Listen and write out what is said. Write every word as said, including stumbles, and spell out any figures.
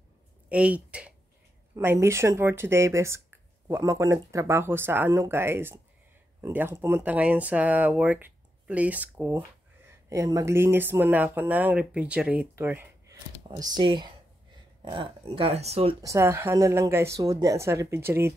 eight. My mission for today is wa man ko nagtrabaho sa ano, guys. Hindi ako pumunta ngayon sa workplace ko. Ayan, maglinis muna ako ng refrigerator. O, see, uh, so, sa ano lang guys, sud niya sa refrigerator.